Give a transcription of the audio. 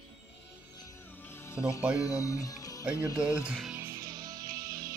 Sind auch beide dann eingeteilt.